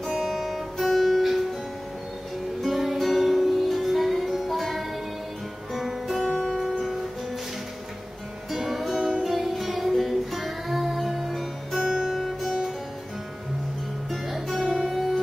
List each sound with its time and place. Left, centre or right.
0.1 s music: centre
2.6 s music: centre
8.5 s music: centre
8.9 s music: centre
9.2 s music: centre
14.1 s music: centre